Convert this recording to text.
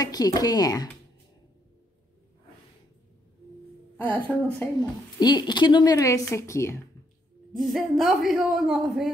Aqui, quem é? Ah, essa eu não sei não. E que número é esse aqui? 19,90.